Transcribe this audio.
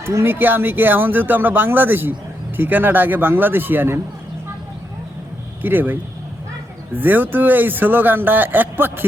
তুমি কে আমি কে, এখন যেহেতু আমরা বাংলাদেশি, ঠিকানাটা আগে বাংলাদেশি আনেন। কিরে ভাই, যেহেতু এই স্লোগানটা একপাক্ষিক।